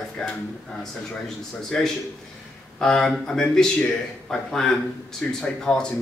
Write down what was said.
Afghan Central Asian Association. And then this year I plan to take part in